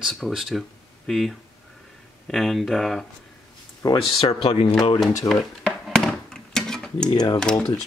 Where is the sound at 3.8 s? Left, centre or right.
Left.